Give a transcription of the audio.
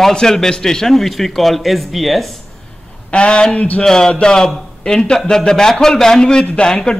Small cell base station, which we call SBS, and the backhaul bandwidth, the anchor